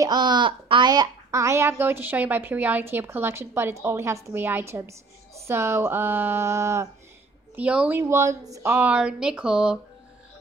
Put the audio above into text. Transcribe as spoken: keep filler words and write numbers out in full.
Uh, I I am going to show you my periodic table collection, but it only has three items. So, uh, the only ones are nickel.